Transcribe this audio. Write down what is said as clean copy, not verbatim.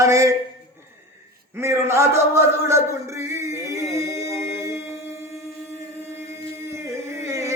అని మీరు నా తవ్వ చూడకుండ్రి.